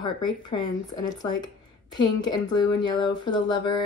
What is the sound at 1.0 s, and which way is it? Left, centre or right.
A woman's voice, centre.